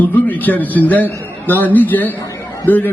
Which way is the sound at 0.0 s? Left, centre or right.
Left.